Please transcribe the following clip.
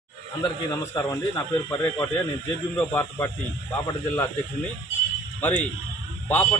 అందరికీ నమస్కారం అండి. నా పేరు పర్రే కోటయ్య. నేను జై భీమరావు భారత పార్టీ బాపట్ల జిల్లా అధ్యక్షుడిని. మరి బాపట్ల.